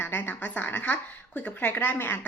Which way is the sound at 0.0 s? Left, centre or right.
Left.